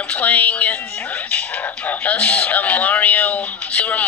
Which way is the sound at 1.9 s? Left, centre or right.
Left.